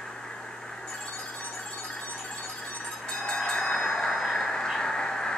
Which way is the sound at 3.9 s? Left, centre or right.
Centre.